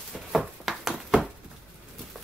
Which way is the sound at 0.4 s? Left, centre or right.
Centre.